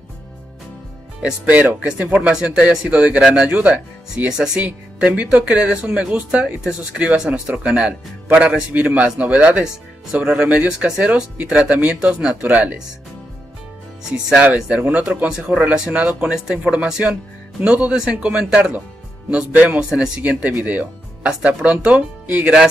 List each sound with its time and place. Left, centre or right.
1.2 s speech: centre
14.1 s speech: centre